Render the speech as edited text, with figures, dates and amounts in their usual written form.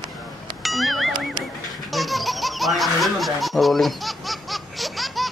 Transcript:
અહીંયા બતાવીને. રોલિંગ.